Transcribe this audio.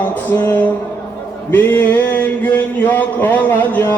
Bir gün yok olacak.